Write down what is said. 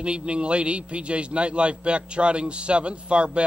Evening Lady, PJ's Nightlife back trotting seventh, far back.